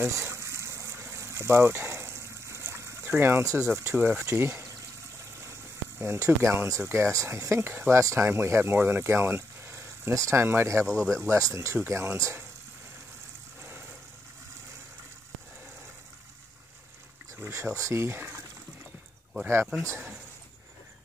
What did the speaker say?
About 3 ounces of 2FG and 2 gallons of gas. I think last time we had more than a gallon, and this time might have a little bit less than 2 gallons. So we shall see what happens.